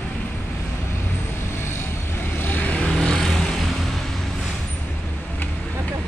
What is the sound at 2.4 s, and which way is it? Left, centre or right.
Vehicle, left.